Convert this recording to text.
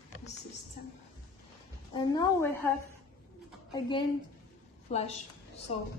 System. And now we have again flash. So.